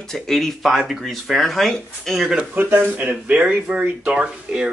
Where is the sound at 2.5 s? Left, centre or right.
Right.